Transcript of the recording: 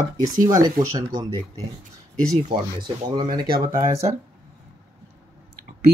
अब इसी वाले क्वेश्चन को हम देखते हैं इसी फॉर्मूले से। फॉर्मूला मैंने क्या बताया सर?